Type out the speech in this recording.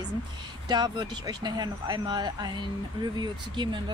Da würde ich euch nachher noch einmal ein Review zu geben.